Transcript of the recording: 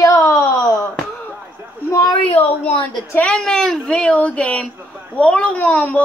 Mario won the 10-man video game Royal Rumble.